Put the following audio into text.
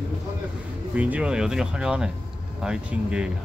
윈디로는 여전히 화려하네. 나이팅게일.